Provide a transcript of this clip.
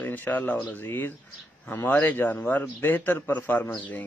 इंशाअल्लाह अज़ीज़ हमारे जानवर बेहतर परफॉर्मेंस देंगे।